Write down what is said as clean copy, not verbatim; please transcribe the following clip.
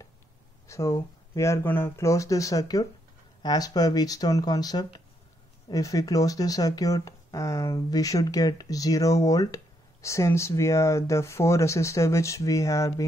So we are gonna close this circuit as per Wheatstone concept. If we close this circuit, we should get 0 volt, since we are the 4 resistor which we have been.